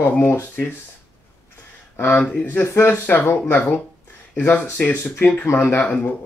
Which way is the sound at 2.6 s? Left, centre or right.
Left.